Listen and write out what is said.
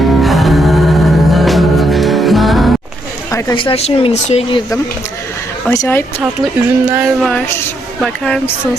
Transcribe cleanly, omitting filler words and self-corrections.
Arkadaşlar, şimdi Miniso'ya girdim. Acayip tatlı ürünler var. Bakar mısınız?